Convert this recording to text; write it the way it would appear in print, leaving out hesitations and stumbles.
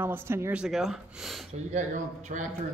Almost 10 years ago. So you got your own tractor.